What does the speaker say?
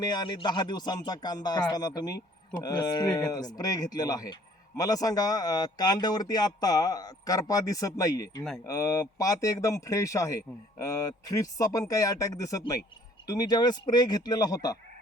आणि 10 दिवसांचा कांदा असताना तुम्ही तो स्प्रे घेतलेला. स्प्रे घेतलेला आहे. मला सांगा, कांद्यावरती आता करपा दिसत नाहीये? नाही. पात एकदम फ्रेश आहे. थ्रिप्सचा पण काही अटॅक दिसत नाही. तुम्ही ज्यावेळेस स्प्रे घेतलेला होता.